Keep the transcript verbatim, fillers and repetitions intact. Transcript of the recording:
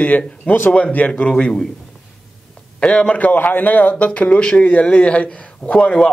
Muuse waan diyaar garoobay wey. Ayaga marka waxaa inaga dadka loo sheegaya leeyahay kuwani waa.